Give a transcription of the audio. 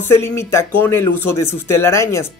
Se limita con el uso de sus telarañas.